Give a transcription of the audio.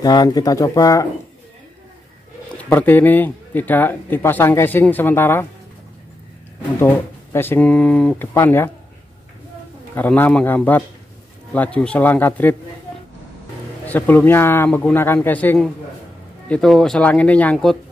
Dan kita coba seperti ini, tidak dipasang casing sementara untuk casing depan ya, karena menghambat laju selang kartrid. Sebelumnya menggunakan casing itu selang ini nyangkut.